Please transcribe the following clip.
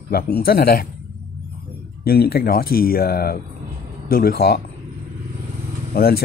Và cũng rất là đẹp. Nhưng những cách đó thì tương đối khó. Lân sẽ.